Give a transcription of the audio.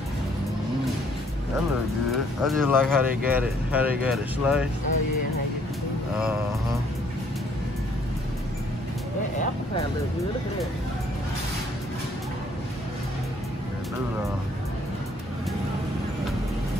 That look good. I just like how they got it sliced. Oh yeah, how you Uh-huh. That apple pie look good. Look at that. That do though.